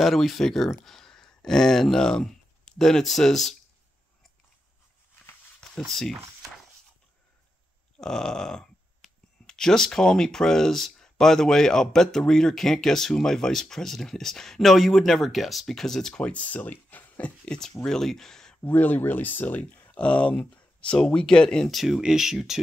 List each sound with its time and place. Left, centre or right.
0.0 s speech: centre
5.9 s speech: centre
8.0 s speech: centre
15.7 s speech: centre
16.2 s speech: left
17.5 s speech: centre
18.6 s speech: left; by 21.6 s centre
21.6 s speech: centre